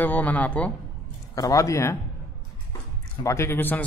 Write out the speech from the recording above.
वो मैंने आपको करवा दिए हैं। बाकी के क्वेश्चन।